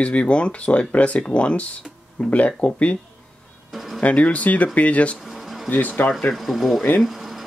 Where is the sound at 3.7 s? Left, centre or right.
Centre.